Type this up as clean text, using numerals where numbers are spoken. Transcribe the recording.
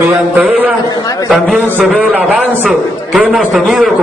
Mediante ella también se ve el avance que hemos tenido.